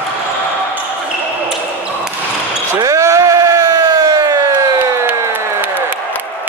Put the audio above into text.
Sì!